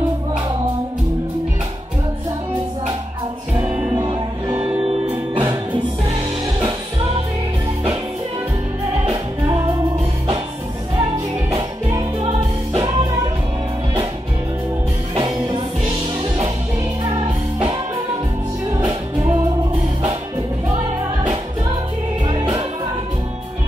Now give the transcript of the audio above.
Move on. Your time is up, I'll turn you on. It's sorry, but it's too late now. So selfish, get gone, shut up. This is me, I want to go. But boy, I don't give a fuck.